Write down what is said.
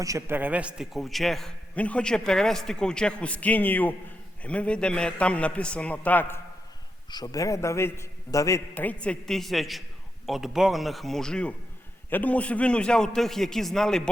Хоче перевести ковчег. Він хоче перевести ковчег у Скинію. І ми видимо, там написано так, що бере Давид 30 тисяч отборних мужів. Я думаю, що він узяв тих, які знали.